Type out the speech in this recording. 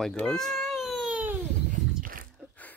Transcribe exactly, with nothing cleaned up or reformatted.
My girls.